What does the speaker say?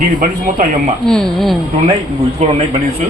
దీని బండిల్స్ మొత్తం అయ్యమ్మ. ఇటు ఉన్నాయి, ఇటు కూడా ఉన్నాయి బండిల్స్.